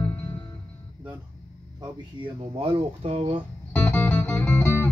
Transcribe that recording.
Dann habe ich hier normale Oktave.